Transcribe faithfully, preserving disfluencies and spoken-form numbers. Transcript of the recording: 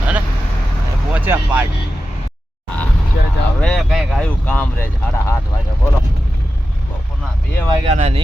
હે ને પહોંચ્યા પાંચ. હવે કંઈક આવ્યું કામ રે, સાડા સાત વાગે. બોલો, બપોરના બે વાગ્યાના.